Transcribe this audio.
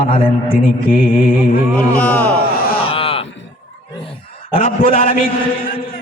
বানালেন তিনি কে? রব্বুল আলামিন।